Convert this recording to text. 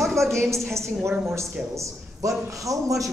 Talk about games testing one or more skills, but how much